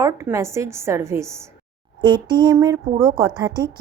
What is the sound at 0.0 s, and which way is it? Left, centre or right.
A woman's voice, centre.